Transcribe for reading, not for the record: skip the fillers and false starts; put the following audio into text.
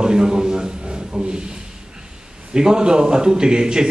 Con Mirko. Ricordo a tutti che c'è.